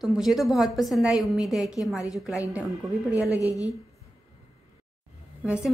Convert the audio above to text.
तो मुझे तो बहुत पसंद आई, उम्मीद है कि हमारी जो क्लाइंट है उनको भी बढ़िया लगेगी। वैसे।